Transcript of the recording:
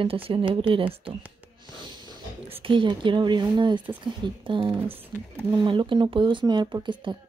Tentación de abrir esto. Es que ya quiero abrir una de estas cajitas. Lo malo que no puedo husmear porque está.